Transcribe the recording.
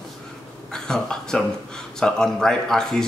Some unripe akhees.